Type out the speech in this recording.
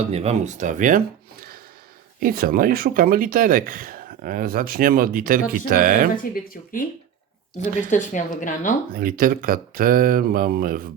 Ładnie Wam ustawię. I co? No i szukamy literek. Zaczniemy od literki T. Trzymam za ciebie kciuki, żebyś też miał wygraną. Literka T mamy w